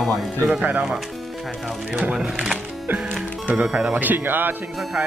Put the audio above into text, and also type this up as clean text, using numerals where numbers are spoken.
哥哥开到吗？开到没有问题。哥哥开到吗？请啊，青色开。